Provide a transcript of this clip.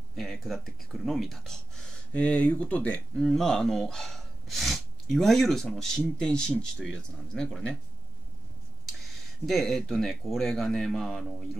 下ってくるのを見たと。いうことで、まあ、いわゆるその新天新地というやつなんですね、これね。で、これがね、まあ、いろ